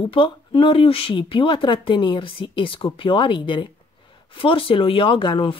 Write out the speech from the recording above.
Lupo non riuscì più a trattenersi e scoppiò a ridere. Forse lo yoga non